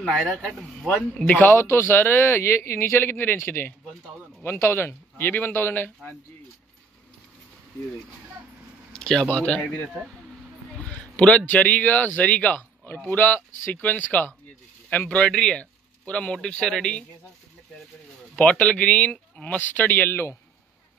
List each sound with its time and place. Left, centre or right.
0.1 s speech: centre
0.8 s speech: centre
8.9 s speech: centre
18.3 s speech: centre; by 20.3 s left